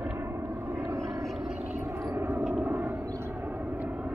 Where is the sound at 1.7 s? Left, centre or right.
Right.